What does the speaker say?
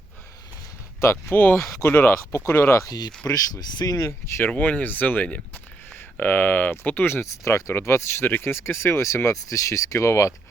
Так, по кольорах. По кольорах їй прийшли сині, червоні, зелені. Потужність трактора 24 кінські сили, 17,6 кВт.